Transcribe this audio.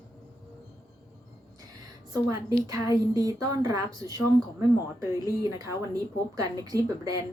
สวัสดีค่ะยินดีต้อนรับสู่ช่องของแม่หมอเตยลี่นะคะ วันนี้พบกันในคลิปแบบแรน